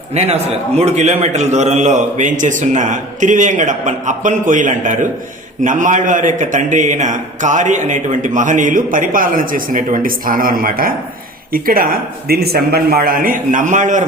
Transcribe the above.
నేను అసలు 3 కిలోమీటర్ల దూరంలో వేంచేస్తున్న తిరువేంగడప్పన్ అప్పన్ కోయిల్ అంటారు. నమ్మాళ్వారి యొక్క తండ్రి అయిన కారి అనేటువంటి మహనీయులు పరిపాలన చేసినటువంటి స్థానం అన్నమాట. ఇక్కడ దీన్ని సెంబన్మాడ అని నమ్మాళ్వారు.